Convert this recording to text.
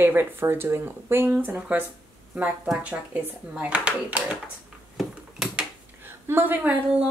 Favorite for doing wings, and of course MAC Blacktrack is my favorite. Moving right along.